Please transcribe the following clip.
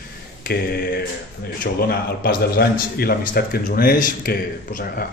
Que això ho dona el pas dels anys i l'amistat que ens uneix, que pues,